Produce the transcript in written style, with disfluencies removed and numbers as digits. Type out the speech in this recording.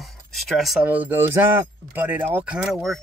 Stress level goes up, but it all kind of worked.